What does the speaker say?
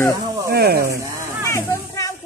เออ